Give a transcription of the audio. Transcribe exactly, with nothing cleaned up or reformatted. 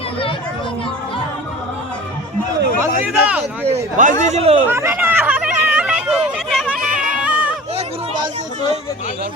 বাস দিয়েছিল। হবে না, হবে না, আমরা ঘুরতে দেবো না।